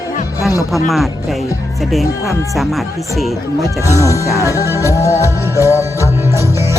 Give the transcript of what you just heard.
ทางนพมาศได้แสดงความสามารถพิเศษเมื่อจากพี่น้องจ๋า หอมดอกผักกะแย